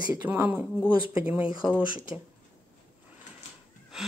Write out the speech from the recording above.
У мамы, господи, мои холошики.